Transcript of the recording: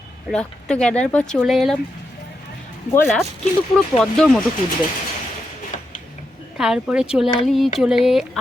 রক্ত গেঁদার পর চলে এলাম গোলাপ, কিন্তু পুরো পদ্মর মতো ফুটবে। তারপরে চলে।